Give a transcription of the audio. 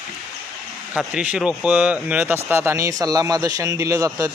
खात्रीशीर रोपं मिळत असतात आणि सल्ला मार्गदर्शन दिलं जातं.